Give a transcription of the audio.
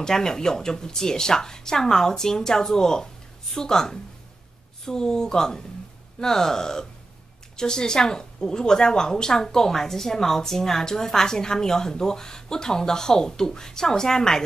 我们家没有用，我就不介绍。像毛巾叫做수건，수건，那就是像我如果在网络上购买这些毛巾啊，就会发现它们有很多不同的厚度。像我现在买的。